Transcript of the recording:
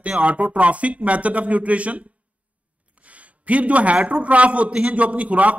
हैं autotrophic method of nutrition. फिर जो हेटरोट्रॉफ होते हैं जो अपनी खुराक